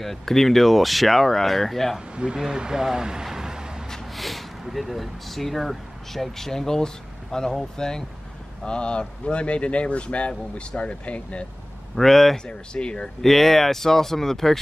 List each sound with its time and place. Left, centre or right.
0.0 s speech: centre
2.1 s speech: centre
3.3 s vehicle: centre
3.9 s snort: centre
4.6 s speech: centre; by 11.4 s left
11.9 s speech: centre
12.4 s speech: left
13.2 s speech: centre